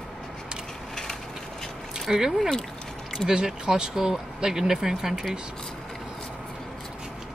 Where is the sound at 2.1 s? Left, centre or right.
Centre.